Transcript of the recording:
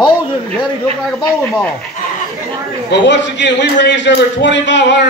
Holes in his head, he looked like a bowling ball. But once again, we raised over 2,500.